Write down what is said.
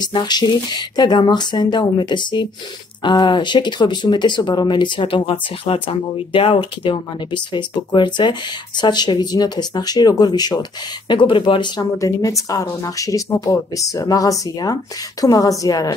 ნახშირი და გამახსენდა უმეტესი შეკითხვების უმეტესობა, რომელიც რატომღაც ეხლა წამოვიდა ორქიდეომანების Facebook გვერდზე, სად შევიძინოთ ეს ნახშირი, როგორ ვიშოვოთ. მეგობრებო, არის რამოდენიმე წყარო ნახშირის მოპოვების მაღაზია. თუ მაღაზია არ არის,